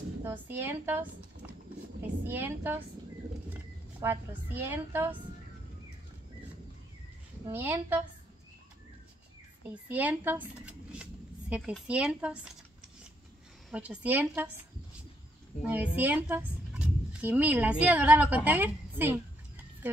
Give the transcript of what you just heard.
200, 300, 400, 500, 600, 700, 800, 900 y 1000. Así es, ¿verdad? ¿Lo conté bien? Sí.